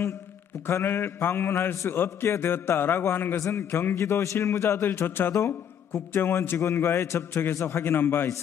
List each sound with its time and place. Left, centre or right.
0.7 s a man's voice: left
3.3 s a man's voice: left
6.6 s a man's voice: left